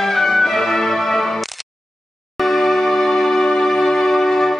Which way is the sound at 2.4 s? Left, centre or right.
Centre.